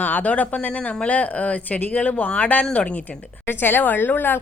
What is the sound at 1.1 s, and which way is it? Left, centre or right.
Speech, left.